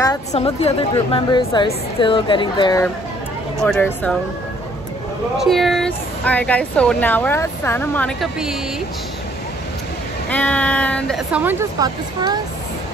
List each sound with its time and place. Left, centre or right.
0.3 s a woman's voice: left; by 4.1 s centre
5.4 s speech: centre
10.3 s speech: centre